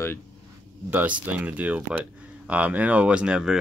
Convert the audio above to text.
best thing to do, but I know it wasn't that very